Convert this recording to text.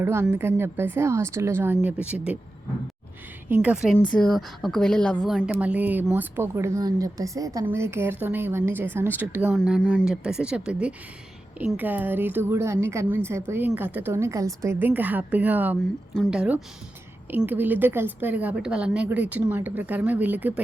అందుకని చెప్పేసి హాస్టల్లో జాయిన్ చేపించిద్ది. ఇంకా ఫ్రెండ్స్ ఒకవేళ లవ్ అంటే మళ్ళీ మోసపోకూడదు అని చెప్పేసి తన మీద కేర్తోనే ఇవన్నీ చేశాను, స్ట్రిక్ట్గా ఉన్నాను అని చెప్పేసి చెప్పిద్ది. ఇంకా రీతు కూడా అన్నీ కన్విన్స్ అయిపోయి ఇంకా అత్తతోనే కలిసిపోయిద్ది. ఇంకా హ్యాపీగా ఉంటారు. ఇంక వీళ్ళిద్దరు కలిసిపోయారు కాబట్టి వాళ్ళ అన్నయ్య కూడా ఇచ్చిన మాట ప్రకారమే వీళ్ళకి.